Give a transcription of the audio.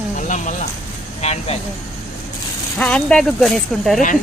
మళ్ళా మళ్ళా hand bag. Hand bag కొనేసుకుంటారు.